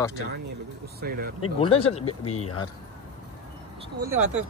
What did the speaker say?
Hostel. यहाँ नहीं है, उस साइड है। एक गोल्डन शर्ट भी यार। उसको बोलते वहाँ।